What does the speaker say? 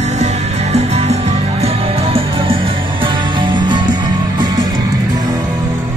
(no speech)